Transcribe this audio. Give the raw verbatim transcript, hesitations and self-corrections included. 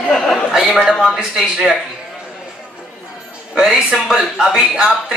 आइए madam on the stage directly. Very simple. अभी आप।